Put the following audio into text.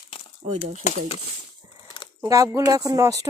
ওই দাও শুকাই গেছে। গাবগুলো এখন নষ্ট।